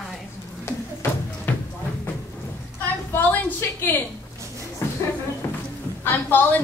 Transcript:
I'm Fallen Chicken. I'm Fallen.